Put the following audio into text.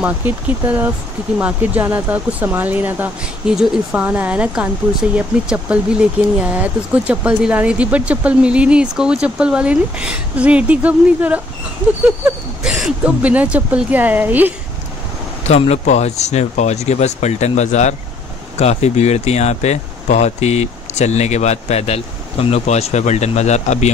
Market की तरफ, क्योंकि मार्केट जाना था, कुछ सामान लेना था। ये जो इरफान आया ना कानपुर से, ये अपनी चप्पल भी लेके नहीं आया है, तो उसको चप्पल दिलानी थी, बट चप्पल मिली नहीं इसको। वो चप्पल वाले ने रेट ही कम नहीं करा तो बिना चप्पल के आया ये। तो हम लोग पहुंच गए बस पलटन बाज़ार। काफ़ी भीड़ थी यहाँ पे, बहुत ही चलने के बाद पैदल तो हम लोग पहुँच पाए पलटन बाज़ार। अभी।